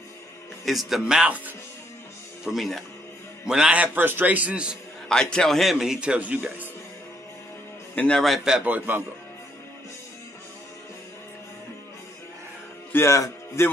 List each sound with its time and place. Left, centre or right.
0.7 s a man's voice: centre
2.4 s a man's voice: centre
5.0 s a man's voice: centre
5.9 s a man's voice: centre
7.9 s a man's voice: centre
8.6 s a man's voice: right
12.9 s speech: left